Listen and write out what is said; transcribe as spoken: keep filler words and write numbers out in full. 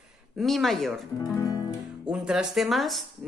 Mi mayor. Un traste más.